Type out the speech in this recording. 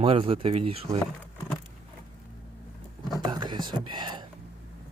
Мерзли та відійшли. Таке собі.